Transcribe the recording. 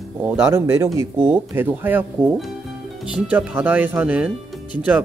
나름 매력이 있고 배도 하얗고 진짜 바다에 사는 진짜.